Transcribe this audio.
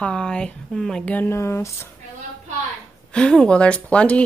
Pie. Oh my goodness. I love pie. Well, there's plenty